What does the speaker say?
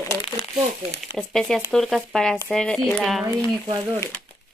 Otro poco. Especias turcas para hacer la... Sí, que no hay en Ecuador.